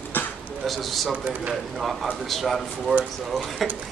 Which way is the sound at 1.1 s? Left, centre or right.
Right.